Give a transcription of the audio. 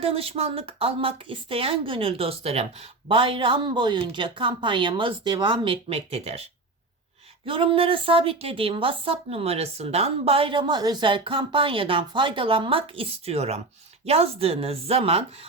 Danışmanlık almak isteyen gönül dostlarım, bayram boyunca kampanyamız devam etmektedir. Yorumlara sabitlediğim WhatsApp numarasından bayrama özel kampanyadan faydalanmak istiyorum yazdığınız zaman